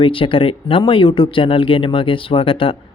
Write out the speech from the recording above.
ವೀಕ್ಷಕರೇ, ನಮ್ಮ ಯೂಟ್ಯೂಬ್ ಚಾನಲ್ಗೆ ನಿಮಗೆ ಸ್ವಾಗತ.